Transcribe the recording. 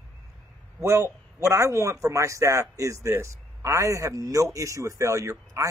Well, what I want for my staff is this. I have no issue with failure. I